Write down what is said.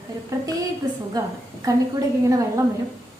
ഒരു പ്രത്യേക സുഖമാണ്. കണ്ണിക്കൂടെയൊക്കെ ഇങ്ങനെ വെള്ളം വരും.